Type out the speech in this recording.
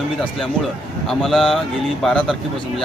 असल्यामुळं आम्हाला गेली 12 तारखेपासून म्हणजे.